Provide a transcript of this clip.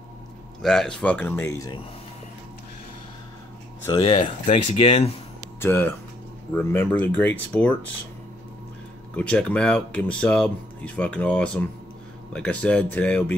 That is fucking amazing. So yeah, thanks again to Remember the Great Sports. Go check him out. Give him a sub. He's fucking awesome. Like I said, today will be